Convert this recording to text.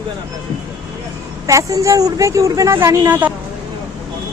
Passenger উঠবে কি উঠবে না জানি না।